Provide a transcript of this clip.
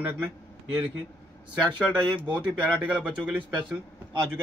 नेक में। ये देखिए सेट शर्ट है, ये बहुत ही प्यारा आर्टिकल है बच्चों के लिए स्पेशल आ चुका है।